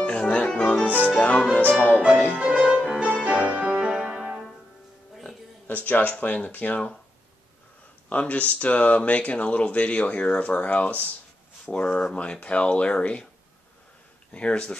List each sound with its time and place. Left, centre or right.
0.0 s music: left
0.8 s music: right
1.1 s music: left
2.3 s music: right
2.6 s music: centre
5.7 s speech: left
8.1 s speech: left
11.7 s speech: centre
12.2 s speech: left
14.3 s speech: left